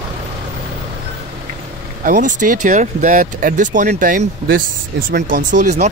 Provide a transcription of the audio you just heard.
I want to state here that at this point in time, this instrument console is not